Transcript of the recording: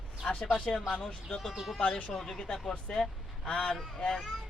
আশেপাশে মানুষ যতটুকু পারে সহযোগিতা করছে। আর।